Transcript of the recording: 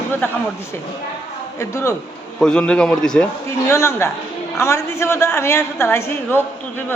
কামড় দিছে এ দূর। কয়জনের কামড় দিছে? তিনজন আমরা। আমার দিছে বোধ, আমি হাসপাতাল আইছি, রোগ তো।